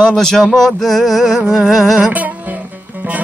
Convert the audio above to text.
Alışamadım.